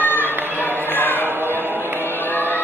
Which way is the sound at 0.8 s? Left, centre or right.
Left.